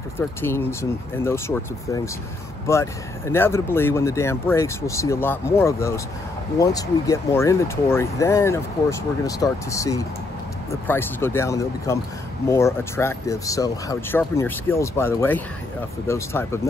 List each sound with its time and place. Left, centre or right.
0.2 s speech: centre